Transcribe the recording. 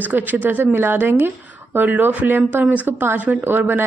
इसको अच्छी तरह से मिला देंगे और लो फ्लेम पर हम इसको 5 मिनट और बनाएंगे।